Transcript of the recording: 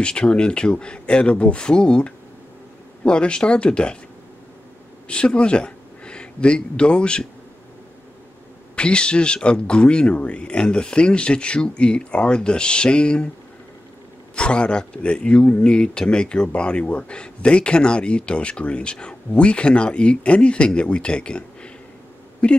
Turn into edible food, well, they're starved to death. Simple as that. Those pieces of greenery and the things that you eat are the same product that you need to make your body work. They cannot eat those greens. We cannot eat anything that we take in. We didn't.